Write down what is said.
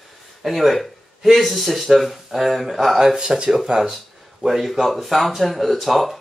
Anyway, here's the system I've set it up as, where you've got the fountain at the top.